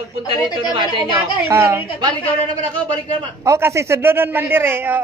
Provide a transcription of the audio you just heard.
Punta rito naman sa inyo. Balik na naman ako, balik na naman. Oh, kasi sudlonon man dire. Oo.